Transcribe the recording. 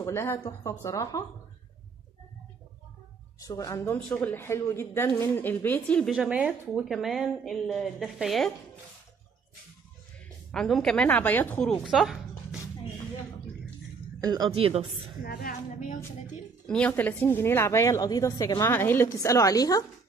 شغلها تحفة بصراحة. شغل عندهم شغل حلو جدا من البيتي، البيجامات وكمان الدفايات. عندهم كمان عبايات خروج، صح؟ الاديداس. العباية عاملة 130. 130 جنيه العباية الاديداس يا جماعة، اهي اللي بتسالوا عليها.